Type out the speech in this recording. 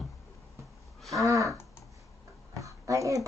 아, 빨리.